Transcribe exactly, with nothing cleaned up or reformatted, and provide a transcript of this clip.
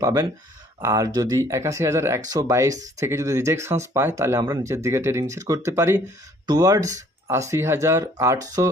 পাবেন। আর যদি একাশি হাজার একশো বাইশ থেকে যদি রিজেকশানস পায়, তাহলে আমরা নিচের দিকে ট্রেডিং সেট করতে পারি টুয়ার্ডস আশি হাজার আটশো।